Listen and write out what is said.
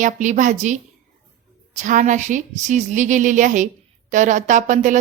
आपली भाजी छान अशी शिजली गेलेली आहे. तर आता आपण त्याला